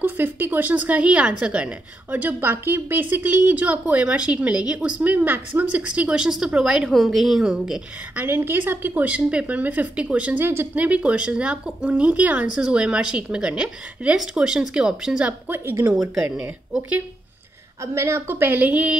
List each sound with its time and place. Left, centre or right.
0.0 s a woman's voice: right; by 6.9 s centre
6.9 s a woman's voice: centre
8.2 s a woman's voice: right
10.4 s a woman's voice: right
10.7 s a woman's voice: centre
15.4 s a woman's voice: right
17.9 s a woman's voice: right